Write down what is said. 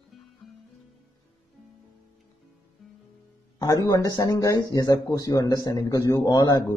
Are you understanding, guys? Yes, of course you are understanding because you all are good.